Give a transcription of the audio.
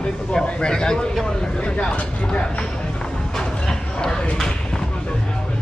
Yep, ready, guys? Yep.